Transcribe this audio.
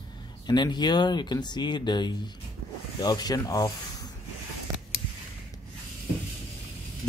And then here you can see the option of.